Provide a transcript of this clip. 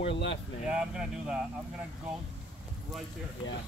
Left, man. Yeah, I'm gonna do that. I'm gonna go right there. Yeah.